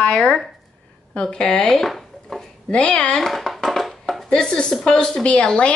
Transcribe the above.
Okay. Then, this is supposed to be a